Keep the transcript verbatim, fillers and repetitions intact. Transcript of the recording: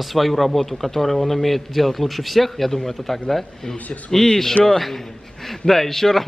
Свою работу, которую он умеет делать лучше всех. Я думаю, это так, да? И у всех И еще, да, еще.